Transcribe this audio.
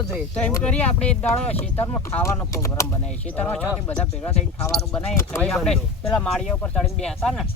તો એમ કરીએ, આપણે એક દાડો ખેતરમાં ખાવાનો પ્રોગ્રામ બનાવીએ. ખેતરમાં ચોથી બધા ભેગા થઈને ખાવાનું બનાવીએ, ખાઈએ. આપણે પેલા માળિયા ઉપર ચડીને બે હતા ને.